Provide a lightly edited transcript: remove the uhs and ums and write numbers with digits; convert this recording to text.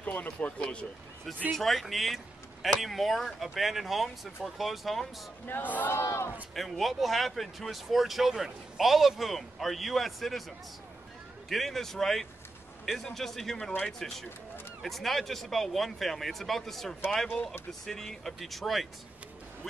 Go into foreclosure. Does Detroit need any more abandoned homes and foreclosed homes? No. And what will happen to his four children, all of whom are U.S. citizens? Getting this right isn't just a human rights issue. It's not just about one family. It's about the survival of the city of Detroit.